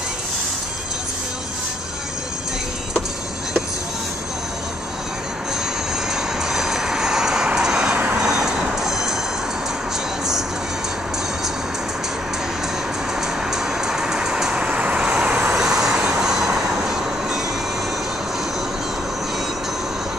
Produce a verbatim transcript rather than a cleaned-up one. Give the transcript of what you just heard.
Just fills my heart with pain, and so I fall apart and then just start.